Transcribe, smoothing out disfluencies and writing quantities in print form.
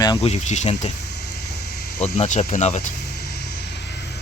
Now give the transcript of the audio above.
Miałem guzik wciśnięty. Od naczepy nawet.